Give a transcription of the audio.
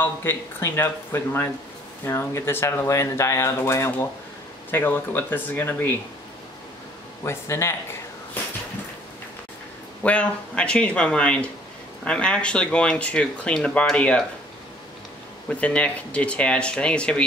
I'll get cleaned up with my, you know, get this out of the way and the dye out of the way, and we'll take a look at what this is going to be with the neck. Well, I changed my mind. I'm actually going to clean the body up with the neck detached. I think it's going to be